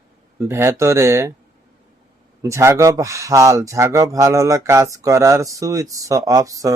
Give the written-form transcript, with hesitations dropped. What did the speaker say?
ভেতরে। ঝাগব হাল, ঝাগব হাল হলো কাজ করার। Switch off.